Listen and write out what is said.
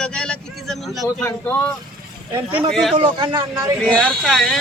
जगायला किती जमीन तो लागते? सांगतो. एमपी मधून तो लोकांना आणणार आहे. बिहारचा आहे.